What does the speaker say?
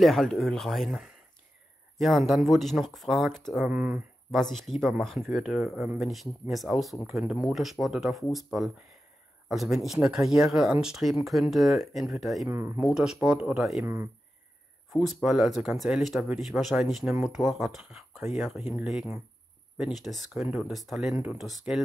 Leer halt Öl rein. Ja, und dann wurde ich noch gefragt, was ich lieber machen würde, wenn ich mir es aussuchen könnte, Motorsport oder Fußball. Also wenn ich eine Karriere anstreben könnte, entweder im Motorsport oder im Fußball, also ganz ehrlich, da würde ich wahrscheinlich eine Motorradkarriere hinlegen, wenn ich das könnte und das Talent und das Geld.